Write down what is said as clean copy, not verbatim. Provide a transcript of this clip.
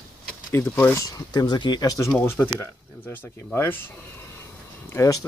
E depois temos aqui estas molas para tirar. Temos esta aqui em baixo, esta.